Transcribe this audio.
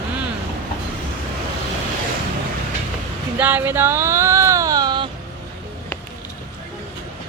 กินได้ไหมเนาะ?